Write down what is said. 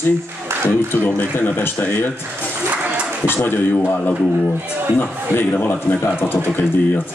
Én úgy tudom, még tegnap este élt, és nagyon jó állagú volt. Na, végre valakinek átadhatok egy díjat.